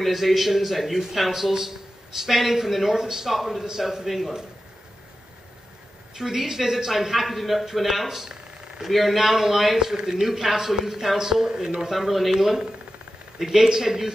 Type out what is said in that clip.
Organizations and youth councils spanning from the north of Scotland to the south of England. Through these visits, I'm happy to announce that we are now in alliance with the Newcastle Youth Council in Northumberland, England, the Gateshead Youth